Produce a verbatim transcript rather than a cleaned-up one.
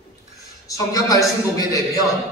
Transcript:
성경 말씀 보게 되면.